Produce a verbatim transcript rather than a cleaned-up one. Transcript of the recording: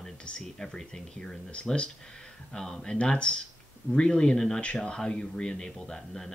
To see everything here in this list. Um, and that's really, in a nutshell, how you re-enable that. And then